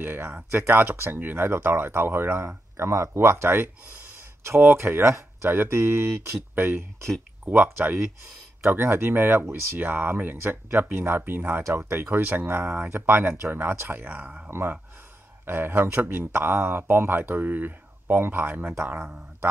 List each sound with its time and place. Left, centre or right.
0.0 s speech: right
14.0 s speech: right
15.4 s speech: right